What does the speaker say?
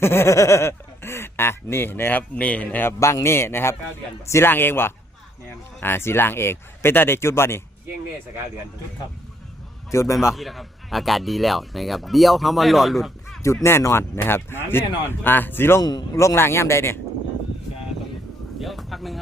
อ่ะนี่นะครับนี่นะครับบั้งนี่นะครับ 9 เดือน สีล่างเองบ่ แม่น สีล่างเอง เป็นตาเด็กจุดบ่นี่ เยี่ยงเน่สกาวเดือน จุดครับ จุดเป็นบ่ ดีแล้วครับ อากาศดีแล้วนะครับ เดี๋ยวเฮามารอลุ้นจุดแน่นอนนะครับ มาแน่นอน อ่ะสีลงล่างย่ำใดเนี่ย จะต้องเดี๋ยวพักหนึ่ง.